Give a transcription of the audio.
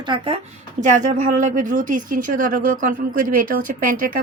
টাকা। যা যা ভালো লাগবে দ্রুত স্ক্রিনশট অর্ডারগুলো কনফার্ম করে দেবে। এটা হচ্ছে প্যান্টের কাপড়।